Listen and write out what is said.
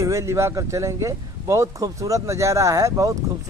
हुए लिवा कर चलेंगे। बहुत खूबसूरत नज़ारा है, बहुत खूबसूरत।